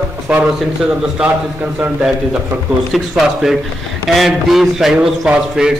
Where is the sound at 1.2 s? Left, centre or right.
Centre.